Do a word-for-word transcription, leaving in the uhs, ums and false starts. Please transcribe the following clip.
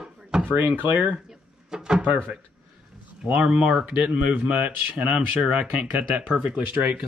Free and clear? Yep. Perfect. Alarm mark didn't move much, and I'm sure I can't cut that perfectly straight because